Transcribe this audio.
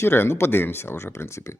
Ну, подивимося вже, в принципі.